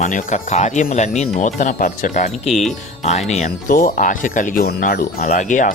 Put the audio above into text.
మన యొక్క కార్యములన్నీ నూతన పరచటానికి ఆయన ఎంతో ఆశ కలిగి ఉన్నాడు. అలాగే ఆ